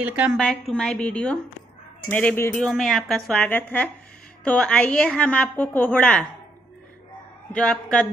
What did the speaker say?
Welcome back to my video. मेरे video में आपका स्वागत है। तो आइए हम आपको कोहड़ा जो आप।